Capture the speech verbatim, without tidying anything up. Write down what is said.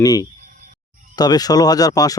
তবে ষোলো হাজার পাঁচশো।